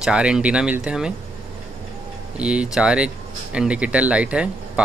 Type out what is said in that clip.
चार एंटीना मिलते हैं हमें। ये चार एक इंडिकेटर लाइट है।